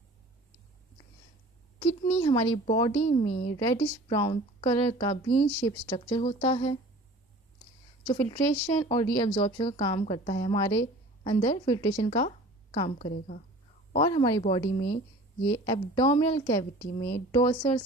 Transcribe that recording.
Kidney हमारी body में reddish brown colour का been shape structure होता है जो फिल्ट्रेशन और रीअब्जॉर्प्शन का काम करता है। हमारे अंदर फिल्ट्रेशन का काम करेगा और हमारी बॉडी में ये एब्डोमिनल कैविटी में डोर्सल।